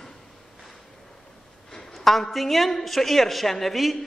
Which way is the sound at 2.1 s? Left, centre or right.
Centre.